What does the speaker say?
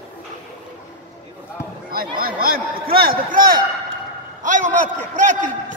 Ajmo, ajmo, ajmo, do kraja, do kraja! Ajmo, Matke, prati!